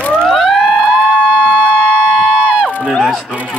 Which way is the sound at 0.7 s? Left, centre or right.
Centre.